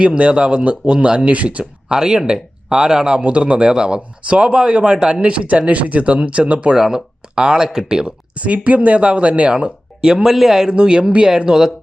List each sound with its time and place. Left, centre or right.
0.0 s speech: right
1.9 s speech: centre
3.2 s speech: right
6.7 s speech: centre
8.4 s speech: right
10.2 s speech: centre
10.7 s speech: right